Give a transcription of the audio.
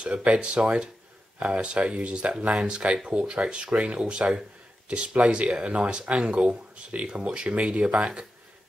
At a bedside, so it uses that landscape portrait screen, also displays it at a nice angle so that you can watch your media back.